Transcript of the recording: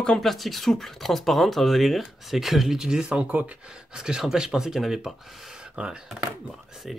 En plastique souple, transparente, vous allez rire, c'est que je l'utilisais sans coque. Parce que en fait, je pensais qu'il n'y en avait pas. Ouais, bon, c'est